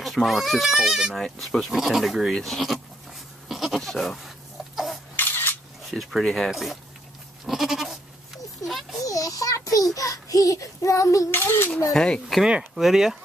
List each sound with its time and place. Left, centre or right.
0.0 s speech: centre
3.4 s goat: centre
5.1 s a sound: left
5.9 s speech: centre
7.4 s goat: centre
9.0 s a sound: left
9.9 s child singing: left
11.2 s speech: left
11.9 s speech: centre
12.4 s speech: centre